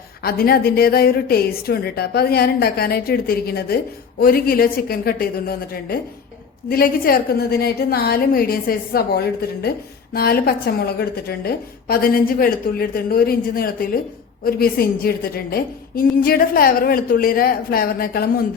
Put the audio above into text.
അതിന് അതിന്റെതായ ഒരു ടേസ്റ്റും ഉണ്ട് കേട്ടോ. അപ്പോൾ അത് ഞാൻ ഉണ്ടാക്കാനായിട്ട് എടുത്തിരിക്കുന്നത് 1 kilo chicken cut ചെയ്തുകൊണ്ട് വന്നിട്ടുണ്ട്. ഇതിലേക്ക് ചേർക്കുന്നതിനായിട്ട് 4 മീഡിയം സൈസ് സബോള എടുത്തിട്ടുണ്ട്, 4 പച്ചമുളക് എടുത്തിട്ടുണ്ട്, 15 വെളുത്തുള്ളി എടുത്തിട്ടുണ്ട്, 1 ഇഞ്ച് നീളത്തിൽ ഒരു പീസ് ഇഞ്ചി എടുത്തിട്ടുണ്ട്. ഇഞ്ചിയുടെ ഫ്ലേവർ വെളുത്തുള്ളിയുടെ ഫ്ലേവറിനേക്കാളും.